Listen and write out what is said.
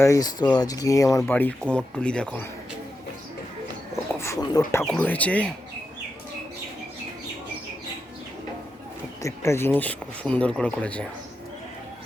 Guys, তো আজকে আমার বাড়ির কুমোরটুলি দেখো, খুব সুন্দর ঠাকুর হয়েছে। প্রত্যেকটা জিনিস খুব সুন্দর করে করেছে।